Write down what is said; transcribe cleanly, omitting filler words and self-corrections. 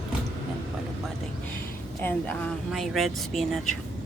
Yan po, alugbati. And my red spinach.